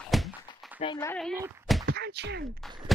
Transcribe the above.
They let it punch him.